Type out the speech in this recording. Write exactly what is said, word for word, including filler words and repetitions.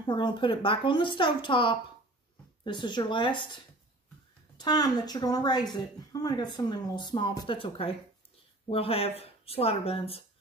We're gonna put it back on the stove top. This is your last time that you're gonna raise it. I might have got some of them a little small, but that's okay. We'll have slider buns.